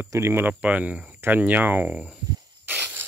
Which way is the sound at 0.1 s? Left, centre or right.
Right.